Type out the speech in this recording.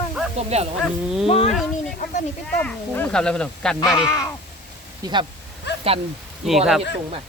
ต้มแล้วเหรอครับ หม้อนี่นี่นี่เอาตัวนี้ไปต้มนี่ โอ้ครับแล้วพี่น้องกันมาดินี่ครับ กัน นี่ครับ เฮ็ดส่งมา